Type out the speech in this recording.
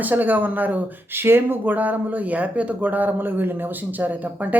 బానిసలుగా ఉన్నారు. షేము గుడారములో, యాపేతు గుడారములో వీళ్ళు నివసించారే తప్ప, అంటే.